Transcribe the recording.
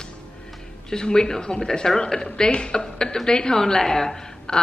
Chứ không biết nữa, không biết tại sao rất là ít update hơn là.